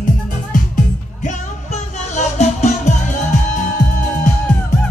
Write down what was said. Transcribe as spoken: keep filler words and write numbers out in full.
Gampang ala, gampang ala.